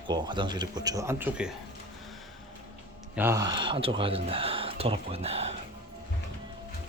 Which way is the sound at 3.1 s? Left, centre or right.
Centre.